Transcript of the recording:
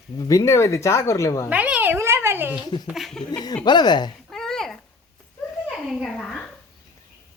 ಬಿನ್ನೆ ವೈದ್ಯ ಚಾ ಕೊರ್ಲೆ ಮಾ. ಬಲೆ ಉಲೆ ಬಲೆ. ಬಲವೇ. ಬಲೆ ಉಲೆ.